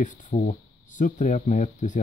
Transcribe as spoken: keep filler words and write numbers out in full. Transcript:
F två subtraherat med ett, det vill säga.